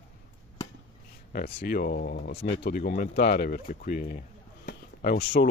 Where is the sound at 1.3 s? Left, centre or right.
Left.